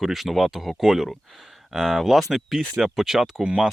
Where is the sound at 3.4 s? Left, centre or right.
Right.